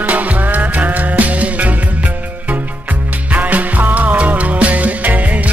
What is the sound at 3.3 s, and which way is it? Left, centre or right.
Music, right.